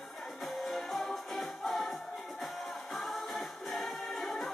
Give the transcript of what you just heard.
Oog in oog, alle kleuren.